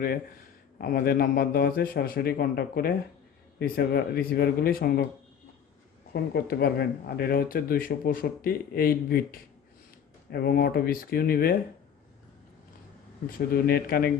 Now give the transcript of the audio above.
আমাদের নাম্বার দেওয়া আছে, সরাসরি কন্ট্যাক্ট করে রিসিভারগুলি সংরক্ষণ করতে পারবেন। আর এটা হচ্ছে 265 8 বিট এবং অটো বিস্কিউ নিবে, শুধু নেট কানেক্ট।